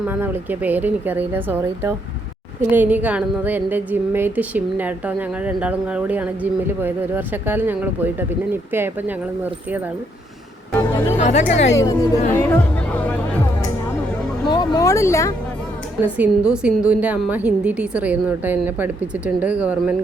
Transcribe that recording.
അമ്മ വിളിക്കുക, പേരെനിക്കറിയില്ല, സോറി കേട്ടോ. പിന്നെ ഇനി കാണുന്നത് എന്റെ ജിമ്മേറ്റ് ഷിംന കേട്ടോ. ഞങ്ങൾ രണ്ടാളും കൂടിയാണ് ജിമ്മിൽ പോയത്. ഒരു വർഷക്കാലം ഞങ്ങൾ പോയിട്ടോ. പിന്നെ നിപ്പയായപ്പോൾ ഞങ്ങൾ നിർത്തിയതാണ്. അതൊക്കെ കഴിഞ്ഞു. മോളില്ല. സിന്ധുവിന്റെ അമ്മ ഹിന്ദി ടീച്ചറായിരുന്നു കേട്ടോ. എന്നെ പഠിപ്പിച്ചിട്ടുണ്ട് ഗവൺമെൻറ്.